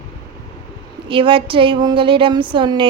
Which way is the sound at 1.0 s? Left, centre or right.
Right.